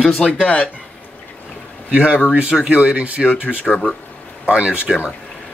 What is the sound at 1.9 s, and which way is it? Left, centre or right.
Speech, right.